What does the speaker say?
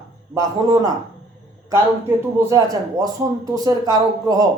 বা হলো না, কারণ কেতু বসে আছেন, অসন্তোষের কারক গ্রহ।